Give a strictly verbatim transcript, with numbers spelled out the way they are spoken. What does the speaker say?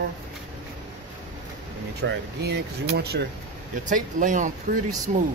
Let me try it again, because you want your, your tape to lay on pretty smooth.